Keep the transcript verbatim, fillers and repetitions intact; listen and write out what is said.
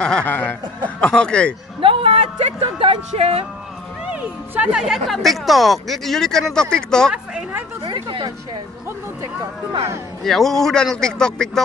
Oké. Noah, TikTok dansje. Nee. Sanna, jij kan TikTok. J- Jullie kennen toch TikTok? Even één, hij wil TikTok dansje. Rondom TikTok, doe maar. Ja, hoe, hoe dan TikTok, TikTok?